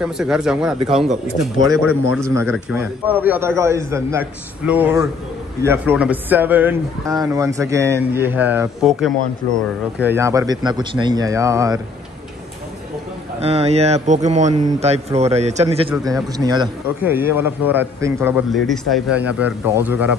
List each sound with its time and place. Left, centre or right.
0.0 s speech: centre
2.1 s a man's voice: centre
13.4 s a man's voice: right; by 20.2 s centre